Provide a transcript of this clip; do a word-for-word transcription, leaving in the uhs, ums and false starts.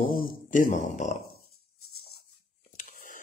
Des membres.